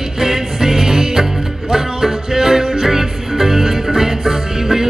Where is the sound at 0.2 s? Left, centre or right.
Centre.